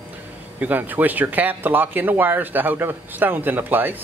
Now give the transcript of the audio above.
You're going to twist your cap to lock in the wires to hold the stones into place.